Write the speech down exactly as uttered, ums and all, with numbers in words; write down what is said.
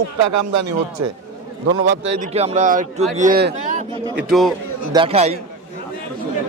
টুকটাক আমদানি হচ্ছে। ধন্যবাদ। এদিকে আমরা একটু গিয়ে একটু দেখাই।